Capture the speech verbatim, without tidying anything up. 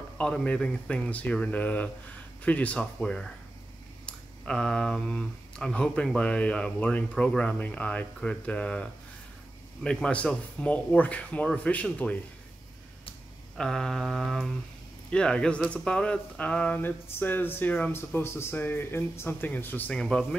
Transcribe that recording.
Automating things here in the three D software. Um, I'm hoping by uh, learning programming I could uh, make myself more work more efficiently. Um, yeah, I guess that's about it. And it says here I'm supposed to say in something interesting about me.